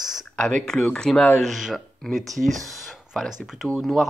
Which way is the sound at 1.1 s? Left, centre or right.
Centre.